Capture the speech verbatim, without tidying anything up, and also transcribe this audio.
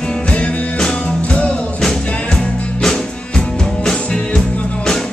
Living on Tulsa time. Gonna sip on.